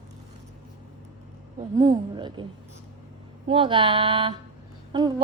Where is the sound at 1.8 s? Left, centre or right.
Centre.